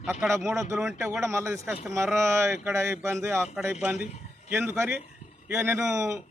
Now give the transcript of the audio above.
అక్కడ మూడొద్దులు ఉంటే కూడా మళ్ళీ తీసుకొస్తే మర్రా ఇక్కడ ఇబ్బంది, అక్కడ ఇబ్బంది. ఎందుకని ఇక నేను.